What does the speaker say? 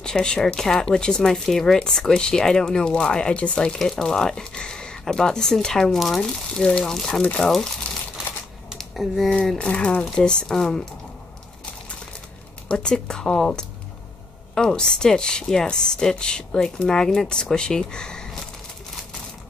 Cheshire Cat, which is my favorite squishy. I don't know why, I just like it a lot. I bought this in Taiwan really long time ago. And then I have this, what's it called? Oh, Stitch. Yes, Stitch, like magnet squishy.